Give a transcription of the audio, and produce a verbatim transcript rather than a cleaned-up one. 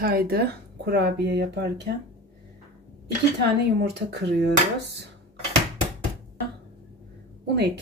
Kaydı kurabiye yaparken. İki tane yumurta kırıyoruz. Un.